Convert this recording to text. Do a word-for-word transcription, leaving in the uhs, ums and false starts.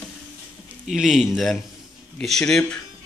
İliğinden geçirip.